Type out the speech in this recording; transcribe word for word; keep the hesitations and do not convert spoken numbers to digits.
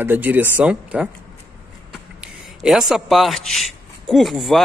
Da direção, tá? Essa parte curvada.